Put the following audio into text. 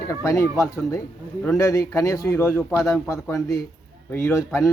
ఇక్కడ పని ఇవ్వాల్సి ఉంది. రెండోది, కనీసం ఈరోజు ఉపాధి హామీ పథకం అనేది ఈరోజు పని.